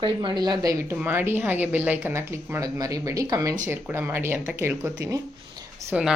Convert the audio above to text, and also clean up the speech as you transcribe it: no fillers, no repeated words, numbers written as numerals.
Subscribe ಮಾಡಿಲ್ಲ, ದಯವಿಟ್ಟು ಮಾಡಿ. ಹಾಗೆ ಬೆಲ್ಲೈಕನ್ನ ಕ್ಲಿಕ್ ಮಾಡೋದು ಮರಿಬೇಡಿ. ಕಮೆಂಟ್, ಶೇರ್ ಕೂಡ ಮಾಡಿ ಅಂತ ಕೇಳ್ಕೊತೀನಿ. ಸೊ.